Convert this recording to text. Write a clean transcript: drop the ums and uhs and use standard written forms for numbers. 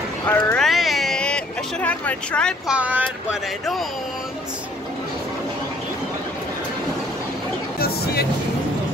Alright, I should have my tripod, but I don't. Just shaky.